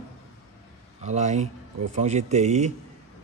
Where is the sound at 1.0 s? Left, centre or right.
Centre.